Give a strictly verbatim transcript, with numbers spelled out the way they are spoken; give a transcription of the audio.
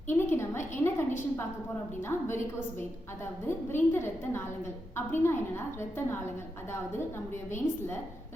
இன்னைக்கு நம்ம என்ன கண்டிஷன் பார்க்க போறோம் அப்படின்னா வெரிகோஸ் வெயின், அதாவது விரிந்த இரத்த நாளங்கள். அப்படின்னா என்னன்னா இரத்த நாளங்கள், அதாவது நம்முடைய வெயின்ஸ்ல.